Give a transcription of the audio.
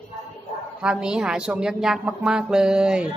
ภาพนี้หาชมยากๆมาก ๆ เลย